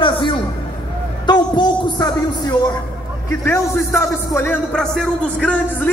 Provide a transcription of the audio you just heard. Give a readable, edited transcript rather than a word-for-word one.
Brasil. Tão pouco sabia o senhor que Deus o estava escolhendo para ser um dos grandes líderes.